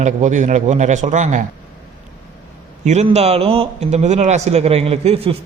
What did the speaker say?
நடக்க போகுது, இது நடக்க போகுது நிறைய சொல்கிறாங்க. இருந்தாலும் இந்த மிதுன ராசியில் இருக்கிறவங்களுக்கு